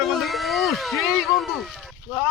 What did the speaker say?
ও সেই বন্ধু।